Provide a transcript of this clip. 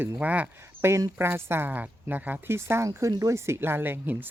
ถึงว่าเป็นปราสาทนะคะที่สร้างขึ้นด้วยศิลาแลงหิน